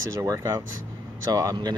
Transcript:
Or workouts. So I'm gonna